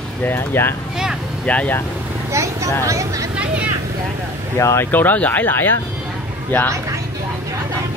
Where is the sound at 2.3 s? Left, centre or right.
Right.